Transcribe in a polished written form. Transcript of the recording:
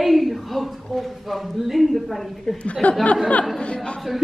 Hele grote golven van blinde paniek. En gedacht dat ik dit absoluut.